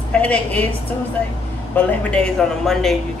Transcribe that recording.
Payday is Tuesday, but Labor Day is on a Monday. You